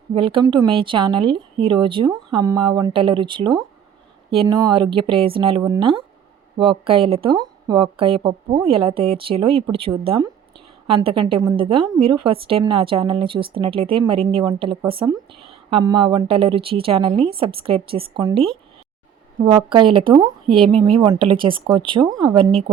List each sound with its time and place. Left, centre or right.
0.1 s a woman's voice: right